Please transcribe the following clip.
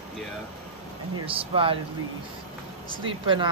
Yeah. And here's Spottedleaf sleeping